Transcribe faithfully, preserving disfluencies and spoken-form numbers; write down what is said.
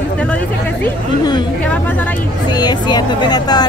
Usted lo dice que sí, ¿qué va a pasar ahí? Sí, es cierto, tiene toda